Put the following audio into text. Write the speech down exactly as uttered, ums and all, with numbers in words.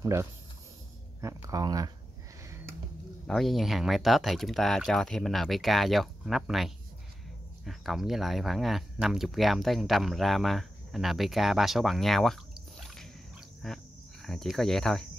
Cũng được. Đó, còn đối với những hàng mai Tết thì chúng ta cho thêm en pê ca vô nắp này, cộng với lại khoảng năm mươi gam tới một trăm gam en pê ca ba số bằng nhau á. Đó, chỉ có vậy thôi.